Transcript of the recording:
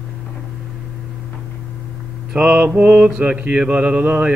תעמוד זכי בר אדוני.